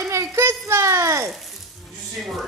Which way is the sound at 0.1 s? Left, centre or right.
Right.